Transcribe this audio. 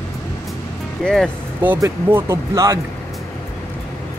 Yes. Bobet Moto Vlog.